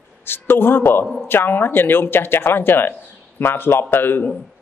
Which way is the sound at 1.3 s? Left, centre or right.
Left.